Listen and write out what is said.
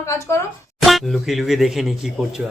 কাজ করো। লুকিয়ে লুকিয়ে দেখে নি কি করছো।